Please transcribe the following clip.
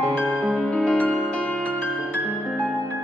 (no speech)